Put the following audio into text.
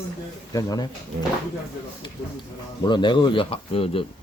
괜찮네. 예. 물론 내가